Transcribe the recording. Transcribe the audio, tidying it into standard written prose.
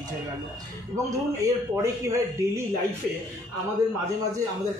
হয়ে গেল। এবং ধরুন এর পরে কী হয়, ডেলি লাইফে আমাদের মাঝে মাঝে আমাদের।